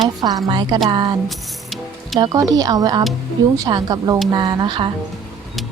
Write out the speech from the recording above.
ฝาไม้กระดาน แล้วก็ที่เอาไว้อัพยุ้งฉางกับโรงนานะคะ